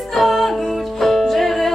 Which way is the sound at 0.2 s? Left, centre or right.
Centre.